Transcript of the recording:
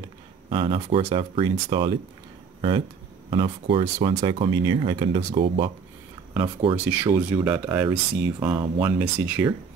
And of course I've pre-installed it, right? And of course, once I come in here, I can just go back, and of course it shows you that I receive one message here.